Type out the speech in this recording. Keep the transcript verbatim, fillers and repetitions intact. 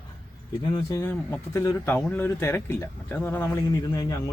പിന്നെന്ന് വെച്ച് കഴിഞ്ഞാൽ മൊത്തത്തിലൊരു ടൗണിലൊരു തിരക്കില്ല. മറ്റേന്ന് പറഞ്ഞാൽ നമ്മളിങ്ങനെ ഇരുന്ന് കഴിഞ്ഞാൽ അങ്ങോട്ടും.